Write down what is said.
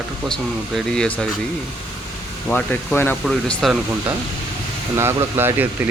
Water కోసం ready చేశారు. ఇది వాటర్ ఎక్కువైనప్పుడు ఇడుస్తారు అనుకుంటా, నాకు కూడా క్లారిటీ తెలియదు.